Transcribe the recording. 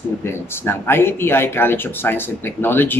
Students ng IATI College of Science and Technology.